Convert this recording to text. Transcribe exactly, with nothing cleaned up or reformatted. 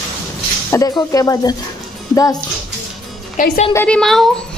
देखो के बजे दस। कैसन देरी माँ हो?